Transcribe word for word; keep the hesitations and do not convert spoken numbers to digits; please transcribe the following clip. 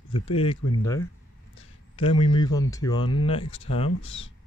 The big window. Then we move on to our next house.